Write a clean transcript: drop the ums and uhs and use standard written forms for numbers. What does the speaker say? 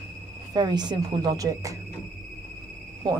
Very simple logic. What